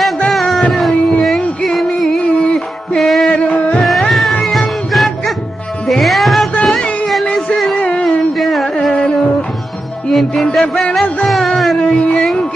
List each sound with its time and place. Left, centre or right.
0.3 s music: centre
2.3 s music: left
3.0 s music: centre
3.3 s music: left
4.1 s music: centre
6.6 s music: centre
8.4 s carnatic music: centre
10.6 s music: centre
11.2 s a sound: centre
11.8 s a sound: left